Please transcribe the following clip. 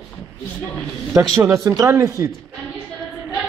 Так що, на центральний вхід? Конечно, на центральный.